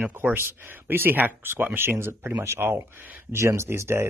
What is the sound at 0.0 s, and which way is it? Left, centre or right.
Speech, right.